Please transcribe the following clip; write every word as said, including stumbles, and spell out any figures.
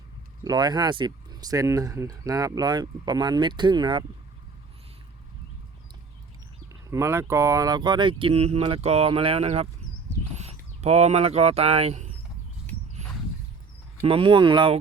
ร้อยห้าสิบเซนนะครับร้อยประมาณเมตรครึ่งนะครับ มะละกอเราก็ได้กินมะละกอมาแล้วนะครับ พอมะละกอตาย มะม่วงเรา